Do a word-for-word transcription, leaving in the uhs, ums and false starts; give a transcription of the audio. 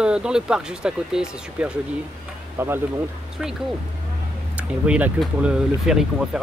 Dans le parc juste à côté, c'est super joli, pas mal de monde. It's really cool. Et vous voyez la queue pour le, le ferry qu'on va faire.